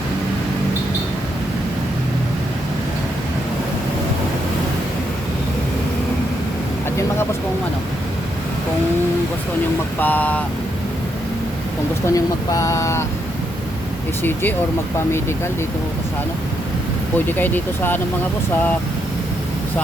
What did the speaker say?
At yun mga boss, kung gusto niyo magpa ECG or magpa medical dito sa ano, pwede kayo dito sa ano mga boss, sa